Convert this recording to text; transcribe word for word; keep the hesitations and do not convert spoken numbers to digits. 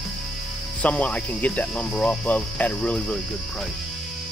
Someone I can get that lumber off of at a really, really good price.